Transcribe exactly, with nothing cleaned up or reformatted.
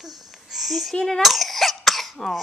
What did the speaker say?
You standing up? Oh.